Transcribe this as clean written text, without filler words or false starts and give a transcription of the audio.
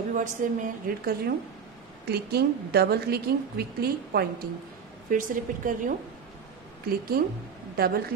भी वर्ड से मैं रीड कर रही हूँ, clicking, double clicking, quickly, pointing. फिर से रिपीट कर रही हूँ, clicking, double.